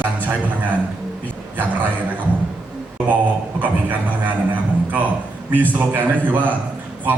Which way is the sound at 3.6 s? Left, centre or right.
Right.